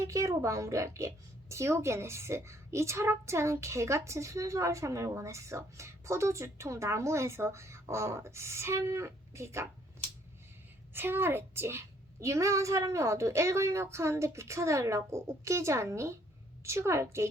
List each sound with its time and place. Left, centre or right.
0.0 s a woman's voice: right
10.9 s a woman's voice: right
12.2 s a woman's voice: right